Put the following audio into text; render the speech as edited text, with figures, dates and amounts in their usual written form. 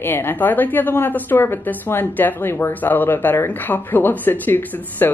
In. I thought I liked the other one at the store, but this one definitely works out a little bit better, and Copper loves it too because it's so